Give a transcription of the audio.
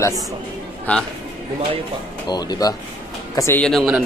Ha? Dumayo pa. Oh, di ba? Kasi yun ang ano.